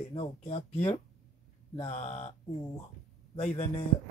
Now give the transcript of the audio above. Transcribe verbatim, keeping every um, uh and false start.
No ũkĩ appeal na ũthaithane.